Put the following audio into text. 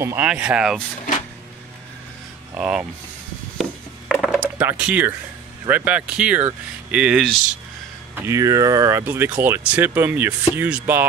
I have back here, right back here is your, I believe they call it a TIPM, your fuse box.